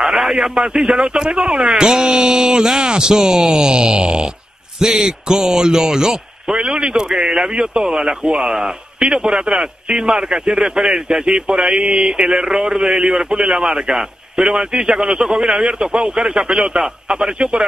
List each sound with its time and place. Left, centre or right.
0.0 s a man's voice: centre
9.0 s a man's voice: centre